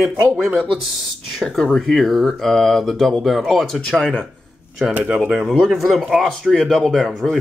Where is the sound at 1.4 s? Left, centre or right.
Centre.